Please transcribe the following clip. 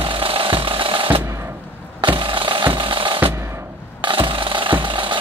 (no speech)